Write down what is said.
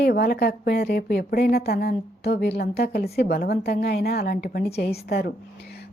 ఇవాళ కాకపోయినా రేపు ఎప్పుడైనా తనతో వీళ్ళంతా కలిసి బలవంతంగా అయినా అలాంటి పని చేయిస్తారు.